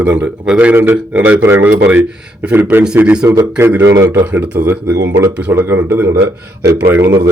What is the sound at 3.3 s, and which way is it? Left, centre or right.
Speech, right.